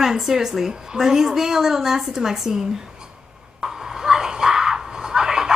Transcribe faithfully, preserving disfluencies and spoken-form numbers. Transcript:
Seriously. But he's being a little nasty to Maxine.